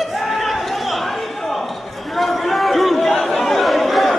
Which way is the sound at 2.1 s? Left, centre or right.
Centre.